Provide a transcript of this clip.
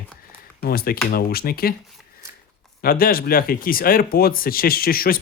Ну, ось такі наушники. А де ж, бляха, якісь AirPods чи щось.